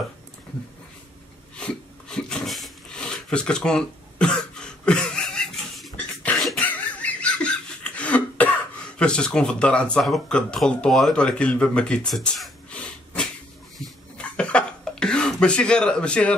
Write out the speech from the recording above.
فاش تكون في الدار عند صاحبك وكتدخل للطواليت ولكن الباب ما كيتسدش. ماشي غير.